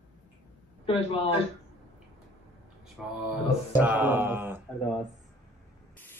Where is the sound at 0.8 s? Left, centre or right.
Centre.